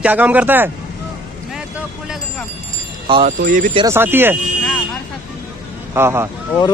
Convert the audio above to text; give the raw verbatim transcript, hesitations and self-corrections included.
क्या काम करता है? मैं तो कूड़े का काम। हाँ, तो ये भी तेरा साथी है? ना, हमारे साथ। हाँ हाँ। और।